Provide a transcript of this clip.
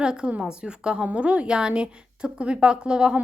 Bırakılmaz yufka hamuru. Yani tıpkı bir baklava hamuru.